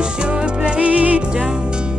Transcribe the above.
Sure played dumb.